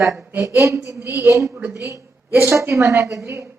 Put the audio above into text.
ಆಗುತ್ತೆ. ಏನ್ ತಿಂದ್ರಿ, ಏನ್ ಕುಡಿದ್ರಿ, ಎಷ್ಟೊತ್ತಿ ಮನೆಗದ್ರಿ?